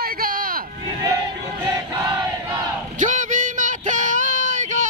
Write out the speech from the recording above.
आएगा, जो भी माथे आएगा।